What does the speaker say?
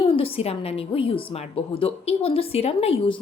ಒಂದು ಸಿರಮ್ನ ನೀವು ಯೂಸ್ ಮಾಡಬಹುದು. ಈ ಒಂದು ಸಿರಮ್ನ ಯೂಸ್.